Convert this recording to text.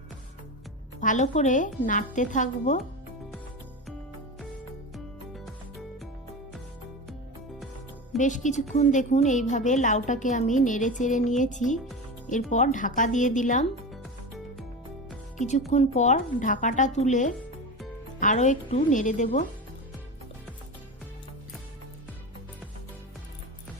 ভালো করে নাড়তে থাকবো। বেশ কিছুক্ষণ দেখুন এইভাবে লাউটাকে আমি নেড়ে চেড়ে নিয়েছি। এরপর ঢাকা দিয়ে দিলাম। কিছুক্ষণ পর ঢাকাটা তুলে আরও একটু নেড়ে দেব।